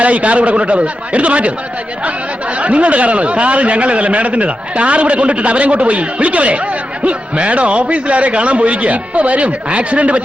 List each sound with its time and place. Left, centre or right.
0.0 s speech: right